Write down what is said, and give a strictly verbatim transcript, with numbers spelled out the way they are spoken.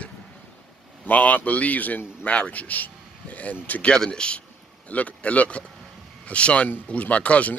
My aunt believes in marriages and togetherness. And look, and look, her son, who's my cousin,